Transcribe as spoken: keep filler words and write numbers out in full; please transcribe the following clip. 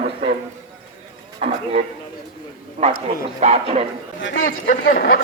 হোসেন আমাদের মাঝে উপস্থিত আছেন। প্লিজ এদিকে।